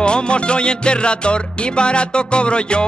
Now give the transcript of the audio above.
Como soy enterrador y barato cobro yo.